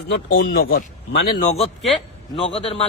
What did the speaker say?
Not own Nagad, মানে নগদকে নগদের মালিক।